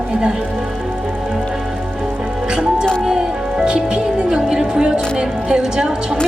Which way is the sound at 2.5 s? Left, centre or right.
Right.